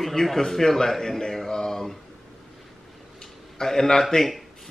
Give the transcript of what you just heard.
You could feel that in there. And I think